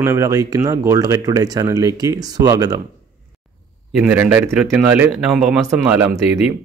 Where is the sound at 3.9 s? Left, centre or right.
Centre.